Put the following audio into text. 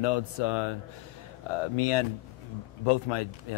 Notes, me and both my